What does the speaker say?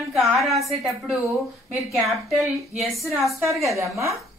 ఆ రాసేటప్పుడు మీరు క్యాపిటల్ ఎస్ రాస్తారు కదమ్మా.